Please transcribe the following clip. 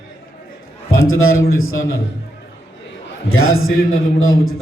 పంచదార కూడా ఇస్తా అన్నారు. గ్యాస్ సిలిండర్లు కూడా ఉచిత.